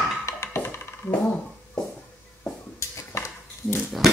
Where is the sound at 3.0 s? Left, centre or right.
Left.